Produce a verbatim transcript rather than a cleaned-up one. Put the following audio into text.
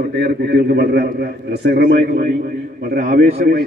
ഒട്ടേറെ കുട്ടികൾക്ക് വളരെ രസകരമായി തോന്നി, വളരെ ആവേശമായി.